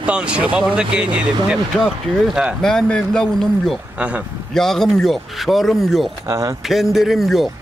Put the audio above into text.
Danışırıq. Bax burada qeyd edib. Danışaq ki, mənim evimdə unum yox, yağım yox, şorum yox, pendirim yox.